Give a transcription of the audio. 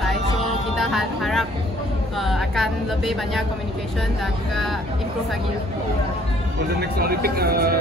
So kita harap akan lebih banyak communication dan juga improve lagi. Untuk next Olympic.